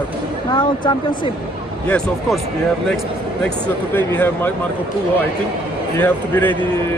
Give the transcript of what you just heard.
Now championship. Yes, of course. We have next Saturday we have Marco Polo. I think we have to be ready.